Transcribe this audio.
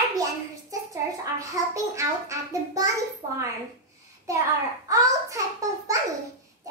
Barbie and her sisters are helping out at the bunny farm. There are all types of bunny.